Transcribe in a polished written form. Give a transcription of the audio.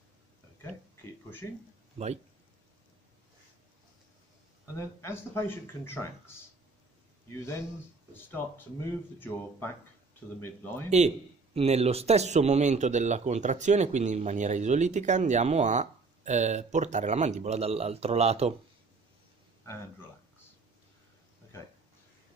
Okay, keep pushing. Vai. And then as the patient contracts, you then start to move the jaw back to the midline. E nello stesso momento della contrazione, quindi in maniera isolitica, andiamo a portare la mandibola dall'altro lato. And relax. Okay.